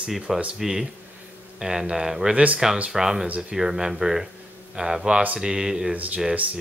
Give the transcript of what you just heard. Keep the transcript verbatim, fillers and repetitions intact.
C plus V. And uh, where this comes from is, if you remember, uh, velocity is just